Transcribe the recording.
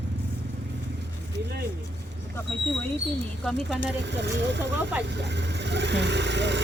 तुका खयची वही ती न्ही कमी करणार एक कमी, हो सगळं 500.